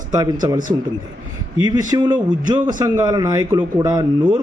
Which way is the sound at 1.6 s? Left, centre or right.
Centre.